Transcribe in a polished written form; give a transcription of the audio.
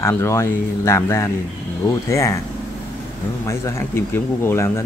Android làm ra thì ô thế à? Máy do hãng tìm kiếm Google làm ra.